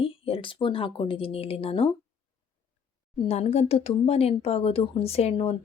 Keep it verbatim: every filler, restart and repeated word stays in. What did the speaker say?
ಎರಡು ಸ್ಪೂನ್ ಹಾಕ್ಕೊಂಡಿದ್ದೀನಿ ಇಲ್ಲಿ ನಾನು. ನನಗಂತೂ ತುಂಬ ನೆನಪಾಗೋದು ಹುಣಸೆಹಣ್ಣು.